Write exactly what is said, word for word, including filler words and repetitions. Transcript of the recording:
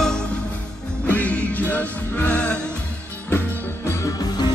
We just met.